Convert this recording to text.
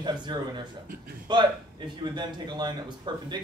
Have zero inertia. But if you would then take a line that was perpendicular